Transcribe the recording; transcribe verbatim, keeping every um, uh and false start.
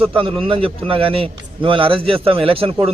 అందులో ఉందని చెప్తున్నా కానీ మిమ్మల్ని అరెస్ట్ చేస్తాం, ఎలక్షన్ కోడ్.